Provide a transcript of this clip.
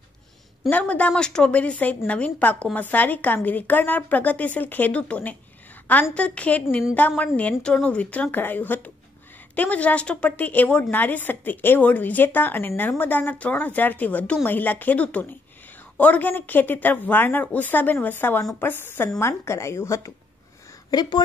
નર્મદામાં strawberry સહિત નવીન પાકોમાં સારી કામગીરી કરનાર પ્રગતિશીલ ખેડૂતોને આંતરખેત નિંદામણ નિયંત્રણનું વિતરણ કરાયું હતું. તેમજ રાષ્ટ્રપતિ એવોર્ડ, નારી શક્તિ એવોર્ડ વિજેતા અને નર્મદાના 3000થી વધુ મહિલા ખેડૂતોને ઓર્ગેનિક ખેતી તરફ વાળનાર ઉષાબેન વસાવાનું પણ સન્માન કરાયું હતું. રિપોર્ટ.